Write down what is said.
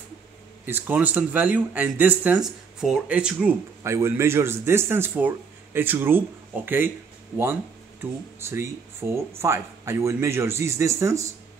Is constant value, and distance for each group. I will measure the distance for each group. Okay, 1, 2, 3, 4, 5. I will measure this distance.